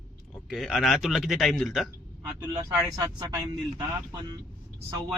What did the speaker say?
Okay, आणि अतुलला किती time दिलता? अतुलला 7:30चा time दिलता, पण सव्वा.